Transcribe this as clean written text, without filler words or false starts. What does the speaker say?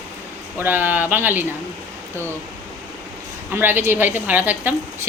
ওরা বাঙালি না। তো আমরা আগে যে বাড়িতে ভাড়া থাকতাম।